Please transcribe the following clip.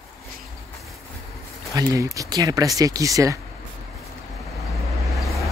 Olha aí, o que que era pra ser aqui, será?